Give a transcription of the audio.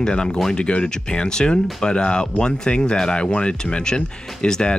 That I'm going to go to Japan soon, but one thing that I wanted to mention is that